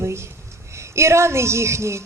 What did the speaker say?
І рани їхні.